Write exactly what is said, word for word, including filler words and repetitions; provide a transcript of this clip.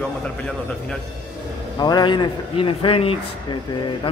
Vamos a estar peleando hasta el final. Ahora viene, viene Fénix, este,